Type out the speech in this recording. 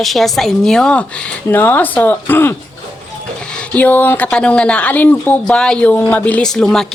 Share sa inyo, no? So, yung katanungan na alin po ba yung mabilis lumaki?